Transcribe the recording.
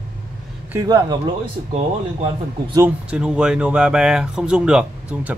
Khi các bạn gặp lỗi sự cố liên quan phần cục rung trên Huawei Nova 3 không rung được, rung chập.